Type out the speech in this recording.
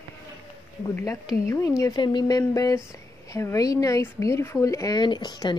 Good luck to you and your family members. Have very nice, beautiful and stunning.